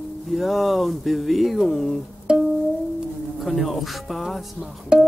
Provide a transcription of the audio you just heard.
Ja, und Bewegung kann ja auch Spaß machen.